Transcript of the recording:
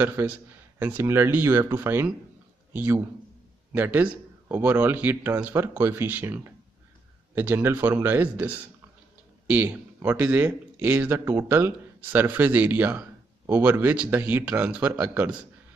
Surface. And similarly you have to find U, that is overall heat transfer coefficient. The general formula is this. A, what is A? A is the total surface area over which the heat transfer occurs.